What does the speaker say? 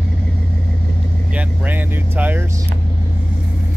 Again, brand new tires.